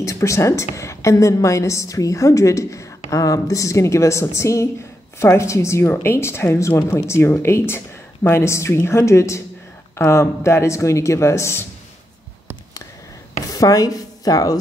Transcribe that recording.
And then minus 300. This is going to give us, let's see, 5208 times 1.08 minus 300. That is going to give us